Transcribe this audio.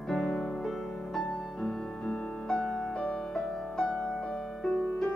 (no speech)